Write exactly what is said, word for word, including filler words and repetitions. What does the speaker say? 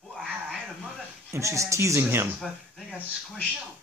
Well, I had a mother And she's teasing him. But they got squished.